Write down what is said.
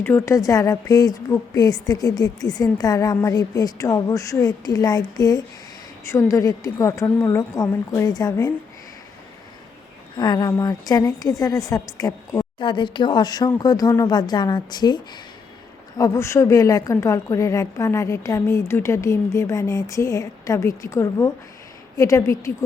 ভিডিওটা যারা Facebook page থেকে দেখতেছেন তারা আমার এই পেজটা অবশ্যই একটি লাইক দিয়ে সুন্দর একটি গঠনমূলক কমেন্ট করে যাবেন। আর আমার চ্যানেলটি যারা সাবস্ক্রাইব করে তাদেরকে অসংখ্য ধন্যবাদ জানাচ্ছি। অবশ্যই বেল আইকনটা অল করে রাখবেন। আর এটা আমি দুইটা ডিম দিয়ে বানিয়েছি, একটা বিক্রি করব, এটা বিক্রি।